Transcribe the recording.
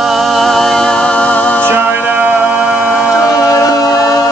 China.